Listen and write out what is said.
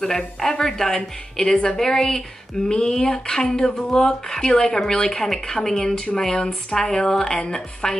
That I've ever done. It is a very me kind of look. I feel like I'm really kind of coming into my own style and finding